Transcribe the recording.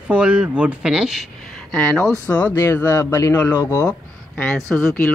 Full wood finish, and also there's a Baleno logo and Suzuki.